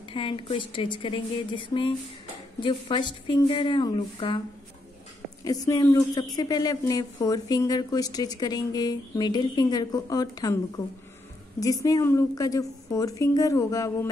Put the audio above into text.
Hand को stretch करेंगे, जिसमें जो फर्स्ट फिंगर है हम लोग का, इसमें हम लोग सबसे पहले अपने फोर फिंगर को स्ट्रेच करेंगे, मिडिल फिंगर को और थंब को, जिसमें हम लोग का जो फोर फिंगर होगा वो।